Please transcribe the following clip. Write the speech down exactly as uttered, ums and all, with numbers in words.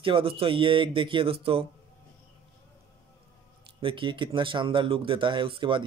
इसके बाद दोस्तों ये एक देखिए दोस्तों, देखिए कितना शानदार लुक देता है। उसके बाद।